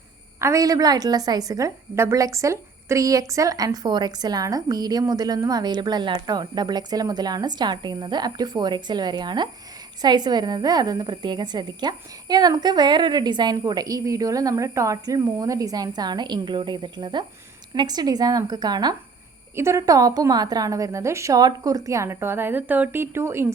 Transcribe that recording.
Available ആയിട്ടുള്ള സൈസുകൾ XXL, 3XL and 4XL ആണ്. Medium മുതലൊന്നും available അല്ല കേട്ടോ. XXL മുതലാണ് സ്റ്റാർട്ട് ചെയ്യുന്നത്. Up to 4XL വരെയാണ് സൈസ് വരുന്നത്. അതൊന്ന് പ്രത്യേകം ശ്രദ്ധിക്കുക. ഇനി നമുക്ക് വേറൊരു ഡിസൈൻ കൂടെ, ഈ വീഡിയോയിൽ നമ്മൾ ടോട്ടൽ മൂന്ന് ഡിസൈൻസ് ആണ് ഇൻക്ലൂഡ് ചെയ്തിട്ടുള്ളത്. നെക്സ്റ്റ് ഡിസൈൻ നമുക്ക് കാണാം. ഇതൊരു ടോപ്പ് മാത്രമാണ് വരുന്നത്. ഷോർട്ട് കുർത്തിയാണ് കേട്ടോ. അതായത് 32 ഇഞ്ച്.